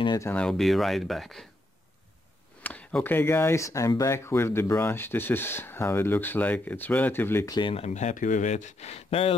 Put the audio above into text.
Minute and I'll be right back. Okay guys, I'm back with the brush. This is how it looks like. It's relatively clean. I'm happy with it. There are